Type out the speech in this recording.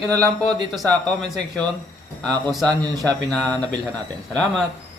Nyo na lang po dito sa comment section kung saan yung Shopee na nabilhan natin. Salamat!